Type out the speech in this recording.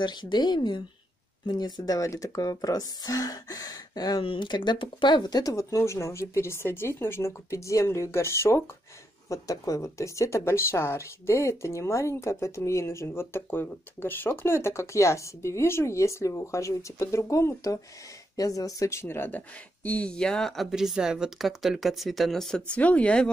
Орхидеями мне задавали такой вопрос. Когда покупаю, вот это вот нужно уже пересадить, нужно купить землю и горшок. Вот такой вот. То есть это большая орхидея, это не маленькая, поэтому ей нужен вот такой вот горшок. Но это как я себе вижу. Если вы ухаживаете по-другому, то я за вас очень рада. И я обрезаю. Вот как только цветонос отцвел, я его